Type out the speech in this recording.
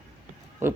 ปึ๊บ